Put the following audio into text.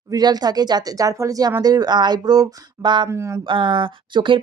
বিড়াল থাকে, যার ফলে যে আমাদের আইব্রো বা চোখের।